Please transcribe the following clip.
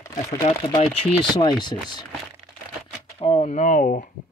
I forgot to buy cheese slices. Oh no.